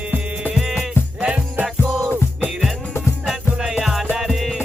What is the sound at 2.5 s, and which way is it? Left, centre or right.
Music, centre.